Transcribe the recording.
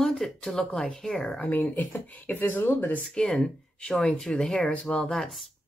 Want it to look like hair. I mean, if there's a little bit of skin showing through the hairs, well, that's